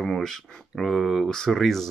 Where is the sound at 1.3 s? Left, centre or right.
Centre.